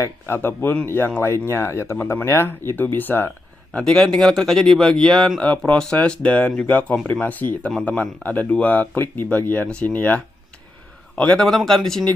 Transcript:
Ataupun yang lainnya ya teman-teman ya, itu bisa. Nanti kalian tinggal klik aja di bagian proses dan juga konfirmasi teman-teman. Ada dua klik di bagian sini ya. Oke teman-teman, karena di sini